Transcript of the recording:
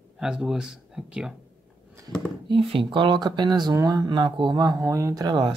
As duas aqui, ó. Enfim, coloca apenas uma na cor marrom e entrelaça.